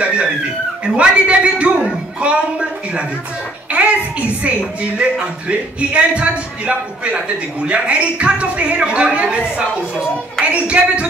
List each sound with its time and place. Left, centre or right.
0.0 s a sound: right
0.9 s speech: right
3.7 s speech: right